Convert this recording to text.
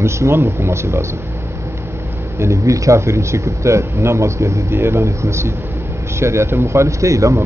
Müslümanın okuması lazım. Yani bir kafirin çıkıp da namaz geldi diye elan etmesi şeriata muhalif değil ama.